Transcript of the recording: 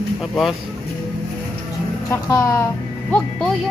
Tapos? Tsaka, wag to yung